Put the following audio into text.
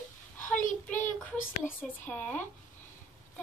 Holly Blue Chrysalis is here.